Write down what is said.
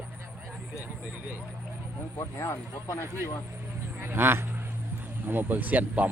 เรื่อยๆ ไปเรื่อย ๆ ปลดแห ปลดพอนาทีวะ เอามาเบิ่งเซียนปอม